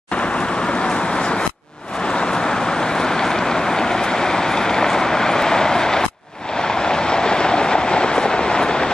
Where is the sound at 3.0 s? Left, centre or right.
Left.